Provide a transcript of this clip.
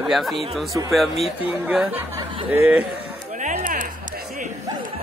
Abbiamo finito un super meeting e... Sì.